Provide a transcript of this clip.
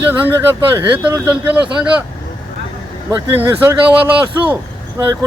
धंदे करताय हे तर जनतेला सांगा. मग ती निसर्गावाला असू नाही.